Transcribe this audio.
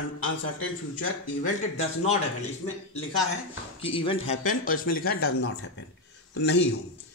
Uncertain future event does not happen. इसमें लिखा है कि इवेंट हैपन और इसमें लिखा है does not happen, तो नहीं हो।